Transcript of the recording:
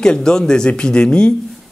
Qu'elle donne des épidémies.